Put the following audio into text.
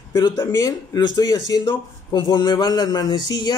Pero también lo estoy haciendo conforme van las manecillas.